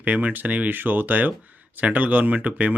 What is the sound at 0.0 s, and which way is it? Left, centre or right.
Speech, right.